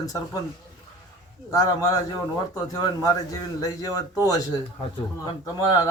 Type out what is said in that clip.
સરપંચ તારા મારા જેવો વર્તો થયો હોય ને મારે જેવીને લઈ જેવા તો હશે. સાચું. પણ તમારા.